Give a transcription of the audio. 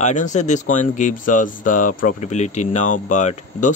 I don't say this coin gives us the profitability now, but those